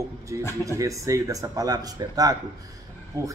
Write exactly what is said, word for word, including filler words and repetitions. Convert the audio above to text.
De, de, de receio dessa palavra espetáculo, porque